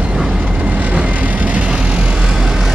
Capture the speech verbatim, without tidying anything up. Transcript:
(no speech)